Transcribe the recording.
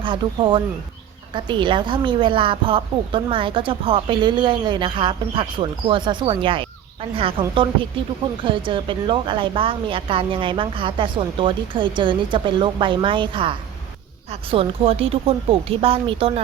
คะทุกคน ปกติแล้วถ้ามีเวลาเพาะปลูกต้นไม้ก็จะเพาะไปเรื่อยๆเลยนะคะ เป็นผักสวนครัวซะส่วนใหญ่ ปัญหาของต้นพริกที่ทุกคนเคยเจอเป็นโรคอะไรบ้าง มีอาการยังไงบ้างคะ แต่ส่วนตัวที่เคยเจอนี่จะเป็นโรคใบไหม้ค่ะ ผักสวนครัวที่ทุกคนปลูกที่บ้านมีต้น